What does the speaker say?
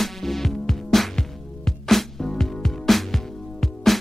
(no speech)